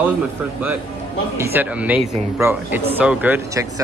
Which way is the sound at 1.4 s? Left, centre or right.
Centre.